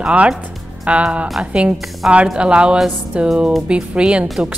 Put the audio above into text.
Art. I think art allows us to be free and to